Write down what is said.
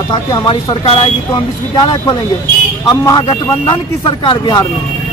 था कि हमारी सरकार आएगी तो हम विश्वविद्यालय खोलेंगे। अब महागठबंधन की सरकार बिहार में है।